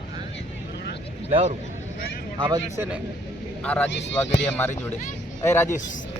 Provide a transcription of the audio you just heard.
લેવરું આ બાજુ છે ને, આ રાજેશ વાગડિયા મારી જોડે છે. એ રાજેશ.